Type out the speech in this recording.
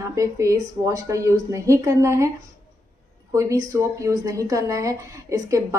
यहाँ पे face wash का यूज़ नहीं करना है, कोई भी सोप यूज़ नहीं करना है। इसके